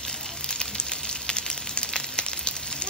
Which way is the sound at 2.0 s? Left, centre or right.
Left.